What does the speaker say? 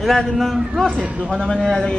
Ilalim ng closet, doon ko naman nilalagay.